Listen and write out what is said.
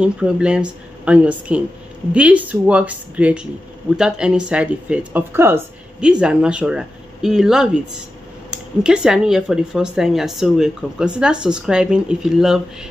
Problems on your skin. This works greatly without any side effect. Of course, these are natural. You love it. In case you are new here for the first time, you are so welcome. Consider subscribing if you love.